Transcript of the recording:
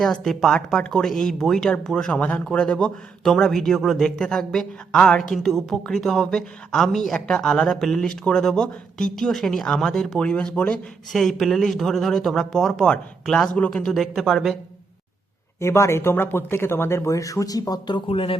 আস্তে part part করে এই বইটার পুরো সমাধান করে দেব। তোমরা ভিডিওগুলো দেখতে থাকবে আর কিন্তু উপকৃত হবে। আমি একটা আলাদা প্লেলিস্ট করে দেবো তৃতীয় শ্রেণী আমাদের পরিবেশ বলে, সেই প্লেলিস্ট ধরে ধরে তোমরা পরপর ক্লাসগুলো কিন্তু দেখতে পারবে। এবারে তোমরা প্রত্যেকে তোমাদের বইয়ের সূচিপত্র খুলে নেবে।